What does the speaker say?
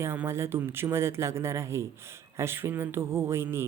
आम्हाला तुमची मदत लागणार आहे. अश्विन म्हणतो, हो वहिनी.